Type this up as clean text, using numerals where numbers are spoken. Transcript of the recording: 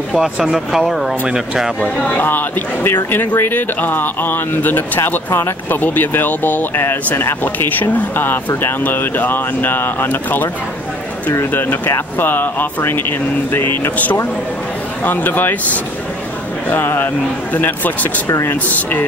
Plus on Nook Color or only Nook Tablet? They're integrated on the Nook Tablet product, but will be available as an application for download on Nook Color through the Nook app offering in the Nook store on the device. The Netflix experience